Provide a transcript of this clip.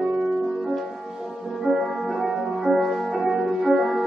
(no speech)